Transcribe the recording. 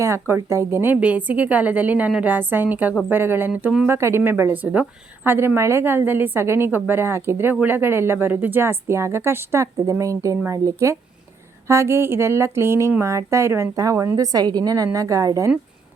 ಹಾಕ್ಕೊಳ್ತಾ ಇದ್ದೇನೆ. ಬೇಸಿಗೆ ಕಾಲದಲ್ಲಿ ನಾನು ರಾಸಾಯನಿಕ ಗೊಬ್ಬರಗಳನ್ನು ತುಂಬ ಕಡಿಮೆ ಬಳಸೋದು. ಆದರೆ ಮಳೆಗಾಲದಲ್ಲಿ ಸಗಣಿ ಗೊಬ್ಬರ ಹಾಕಿದರೆ ಹುಳಗಳೆಲ್ಲ ಬರೋದು ಜಾಸ್ತಿ, ಆಗ ಕಷ್ಟ ಆಗ್ತದೆ ಮೇಂಟೈನ್ ಮಾಡಲಿಕ್ಕೆ. ಹಾಗೆ ಇದೆಲ್ಲ ಕ್ಲೀನಿಂಗ್ ಮಾಡ್ತಾ ಇರುವಂತಹ ಒಂದು ಸೈಡಿನ ನನ್ನ ಗಾರ್ಡನ್.